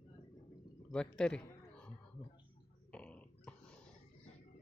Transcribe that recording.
Bakteri.